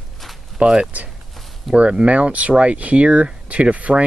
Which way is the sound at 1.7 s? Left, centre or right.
Centre.